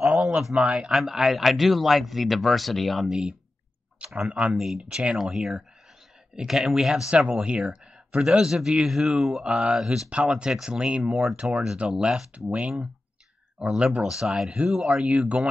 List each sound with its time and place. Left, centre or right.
0.0 s a sound: centre
0.4 s a man's voice: centre
3.1 s a man's voice: centre
4.6 s a man's voice: centre
7.1 s a man's voice: centre
11.1 s a man's voice: centre
13.7 s a man's voice: centre
15.0 s speech: right